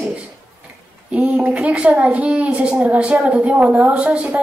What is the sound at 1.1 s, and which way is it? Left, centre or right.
A woman's voice, centre.